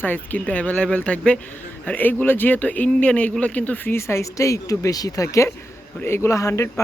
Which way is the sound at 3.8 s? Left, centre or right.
Left.